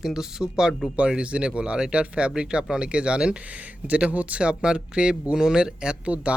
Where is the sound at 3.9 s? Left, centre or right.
Right.